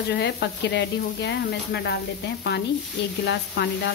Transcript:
जो है पक के रेडी हो गया है। हम इसमें डाल देते हैं पानी, एक गिलास पानी डाल।